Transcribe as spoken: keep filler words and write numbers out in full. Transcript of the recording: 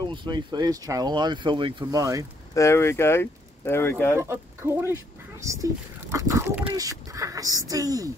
Films me for his channel, I'm filming for mine. There we go. There we go. A Cornish pasty. A Cornish pasty.